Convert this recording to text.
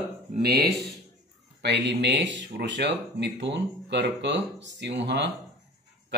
मेष, पहिली मेष, वृषभ, मिथुन, कर्क, सिंह.